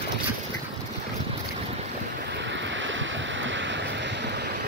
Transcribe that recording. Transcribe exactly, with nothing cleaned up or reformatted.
(no speech)